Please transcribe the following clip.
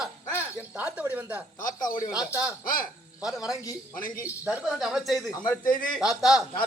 என் தாத்தா ஓடி வந்தார். தாத்தா ஓடி வந்தார். தாத்தா வணங்கி வணங்கி தர்ம அமரச் செய்து அமரச் செய்து தாத்தா.